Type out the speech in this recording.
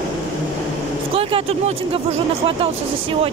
Сколько я тут мультиков уже нахватался за сегодня.